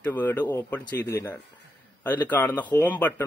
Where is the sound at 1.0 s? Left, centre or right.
Left.